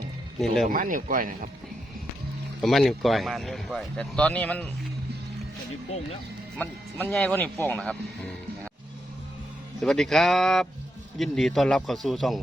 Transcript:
นี่เริ่ม ประมาณนิ้วก้อยนะครับ ประมาณนิ้วก้อย ประมาณนิ้วก้อย แต่ตอนนี้มัน นิ้วโป้งแล้ว มันใหญ่กว่านิ้วโป้งนะครับ สวัสดีครับ ยินดีต้อนรับเข้าสู่ช่อง